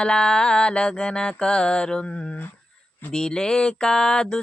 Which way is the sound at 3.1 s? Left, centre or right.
Centre.